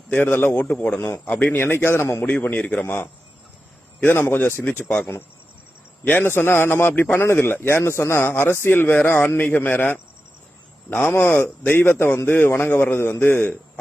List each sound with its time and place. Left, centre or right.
0.1 s a man's voice: left
2.2 s speech: left
4.0 s a man's voice: left
6.1 s a man's voice: left